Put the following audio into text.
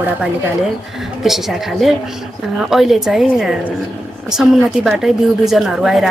वडापालिकाले, कृषि शाखाले। अहिले चाहिँ समुन्नतिबाटै बिउ बिजनहरू आइरहेको।